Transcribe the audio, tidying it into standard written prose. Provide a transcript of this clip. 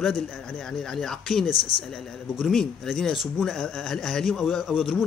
الأولاد عن العاقين المجرمين الذين يسبون أهاليهم أو يضربون.